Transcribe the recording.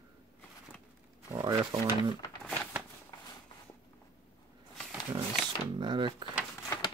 Or IF alignment. And schematic.